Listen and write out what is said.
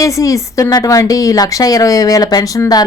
చేసి ఇస్తున్నటువంటి ఈ 1,20,000 పెన్షన్దారులు.